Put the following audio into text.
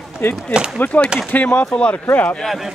It looked like it came off a lot of crap.